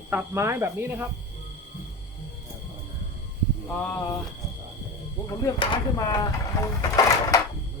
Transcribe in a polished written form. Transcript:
ตัดไม้แบบนี้นะครับ ผมเลือกไม้ขึ้นมา